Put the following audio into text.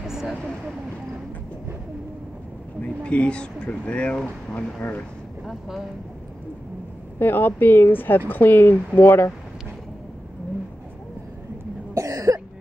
May peace prevail on earth. May all beings have clean water.